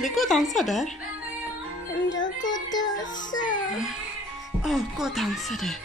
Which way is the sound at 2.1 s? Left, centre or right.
Left.